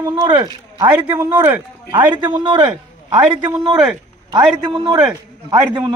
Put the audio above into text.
300, 1300, 1300, 1300, 1300, 1300.